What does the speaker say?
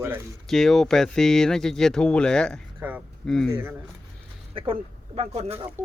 อะไร JO 8C น่าจะ J2 แหละ ครับ อืม อย่างนั้นนะแต่คนบางคนก็